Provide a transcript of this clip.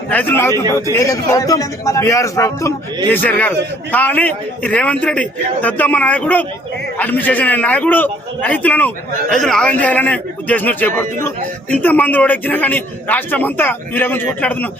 రైతులు ఆదుకున్న ప్రభుత్వం ఏకైక ప్రభుత్వం బీఆర్ఎస్ ప్రభుత్వం, కేసీఆర్ గారు. కానీ ఈ రేవంత్ రెడ్డి దద్దమ్మ నాయకుడు, అడ్మినిస్ట్రేషన్ నాయకుడు, రైతులను ఆగం చేయాలనే ఉద్దేశంతో చేపడుతున్నారు. ఇంతమంది ఓడెక్కినా కానీ రాష్ట్రం అంతా యూరియా గురించి కొట్లాడుతున్నారు.